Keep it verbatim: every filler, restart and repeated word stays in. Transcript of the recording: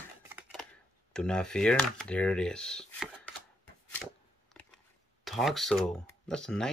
Do not fear. There it is. Toxel. That's a nice.